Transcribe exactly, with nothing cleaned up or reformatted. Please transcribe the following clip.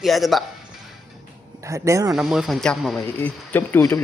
Ra cho tao. Đéo là năm mươi phần trăm mà mày chống chui chống.